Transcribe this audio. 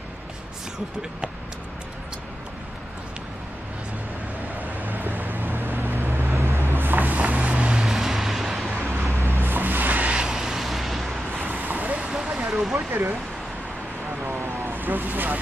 あれ、中にあれ覚えてる？領収書の。